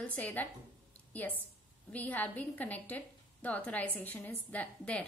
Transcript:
Say that yes, we have been connected, the authorization is there.